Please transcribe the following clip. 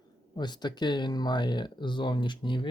Ось такий він має зовнішній вигляд.